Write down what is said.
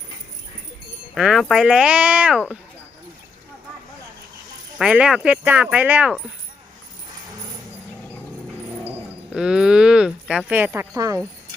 อ้าวไปแล้ว ไปแล้วเพชรจ้าไปแล้ว กาแฟทักทาย